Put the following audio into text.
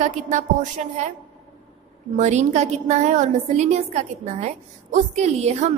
का कितना पोर्शन है, मरीन का कितना है और मिसलिनियस का कितना है, उसके लिए हमें।